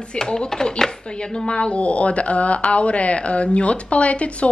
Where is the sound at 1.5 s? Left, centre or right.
Left.